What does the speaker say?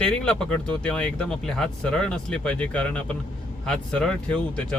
स्टेअरिंगला पकडतो तेव्हा एकदम आपले हात सरळ नसले पाहिजे, कारण आपण हात सरळ ठेवू त्याच्या.